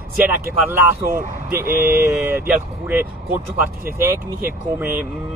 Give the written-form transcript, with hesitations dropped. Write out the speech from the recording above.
Si era anche parlato di alcune contropartite tecniche come